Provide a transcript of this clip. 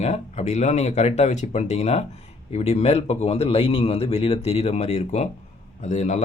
அப்படி இல்லைன்னா நீங்கள் கரெக்டாக வச்சு பண்ணிட்டீங்கன்னா இப்படி மேல் பக்கம் வந்து லைனிங் வந்து வெளியில் தெரிகிற மாதிரி இருக்கும். அது நல்லா.